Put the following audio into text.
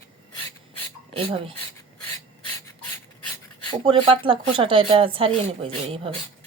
এইভাবে উপরে পাতলা খোসাটা এটা ছাড়িয়ে নেব, এই যে এইভাবে।